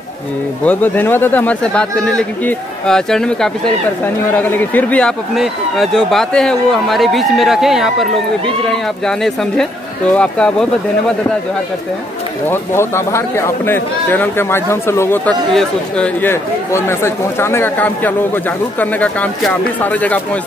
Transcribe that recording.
जी, बहुत बहुत धन्यवाद दादा हमारे साथ बात करने, लेकिन कि चढ़ने में काफ़ी सारी परेशानी हो रहा है, लेकिन फिर भी आप अपने जो बातें हैं वो हमारे बीच में रखें, यहाँ पर लोगों के बीच रहें, आप जाने समझें। तो आपका बहुत बहुत धन्यवाद दादा, जोहार करते हैं। बहुत बहुत आभार कि अपने चैनल के माध्यम से लोगों तक ये कोई मैसेज पहुंचाने का काम किया, लोगों को जागरूक करने का काम किया। अभी सारे जगह पहुंच।